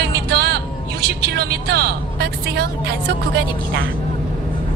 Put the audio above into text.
100m 앞 60km. 박스형 단속 구간입니다.